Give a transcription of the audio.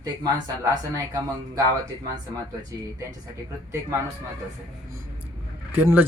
प्रत्येक माणसाला असं नाही का मग गावातलीच माणसं महत्वाची, त्यांच्यासाठी प्रत्येक माणूस महत्वाचा आहे. त्यांना.